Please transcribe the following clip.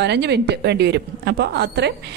15 minute വേണ്ടി വരും. അപ്പോൾ അത്രയും.